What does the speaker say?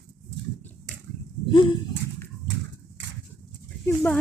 Yung bahay.